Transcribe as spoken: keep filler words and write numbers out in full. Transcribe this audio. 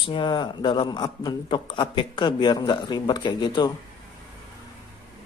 Dalam bentuk A P K biar nggak ribet kayak gitu.